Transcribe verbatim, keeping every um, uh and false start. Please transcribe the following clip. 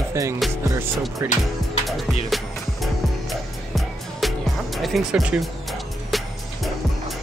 Things that are so pretty. Beautiful. Yeah, I think so too.